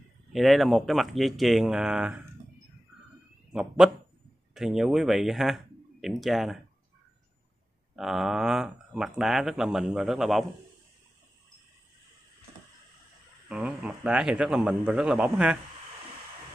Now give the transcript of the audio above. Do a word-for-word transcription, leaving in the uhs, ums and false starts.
Thì đây là một cái mặt dây chuyền à, ngọc bích, thì như quý vị ha kiểm tra nè. Đó, mặt đá rất là mịn và rất là bóng. Ừ, mặt đá thì rất là mịn và rất là bóng ha.